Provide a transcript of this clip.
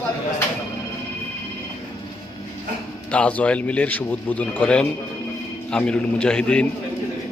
তাজ oil মিলের শুভ উদ্বোধন করেন আমিরুল মুজাহিদিন।